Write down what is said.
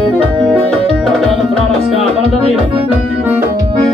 Rodando pra lascar, bora Danilo.